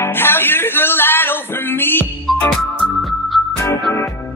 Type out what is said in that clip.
How you're the light over me.